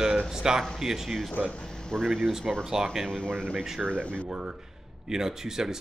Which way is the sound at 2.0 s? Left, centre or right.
Centre.